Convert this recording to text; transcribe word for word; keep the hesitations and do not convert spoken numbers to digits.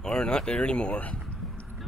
Are not there anymore.